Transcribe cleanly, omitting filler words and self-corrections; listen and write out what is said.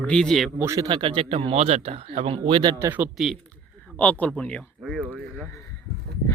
ব্রিজে বসে থাকার যে একটা মজাটা এবং ওয়েদারটা সত্যি অকল্পনীয়।